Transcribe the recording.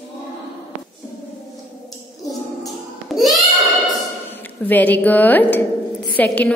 Very good. Second.